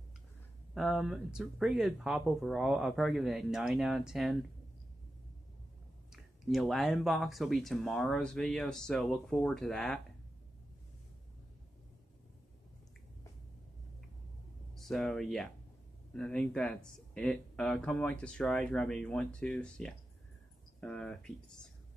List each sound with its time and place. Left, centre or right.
0.7 s speech: centre
6.4 s speech: centre
14.8 s speech: centre